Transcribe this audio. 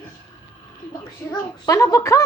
Bak şuna bak. Bana bakar.